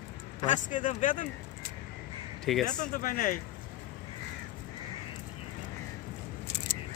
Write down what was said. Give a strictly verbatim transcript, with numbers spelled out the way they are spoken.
আজকে তো বেতন ঠিক আছে। বেতন তো পাই নাই।